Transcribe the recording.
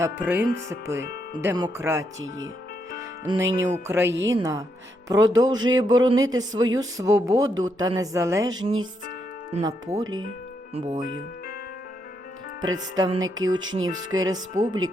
Та принципи демократії. Нині Україна продовжує боронити свою свободу та незалежність на полі бою. Представники Учнівської республіки.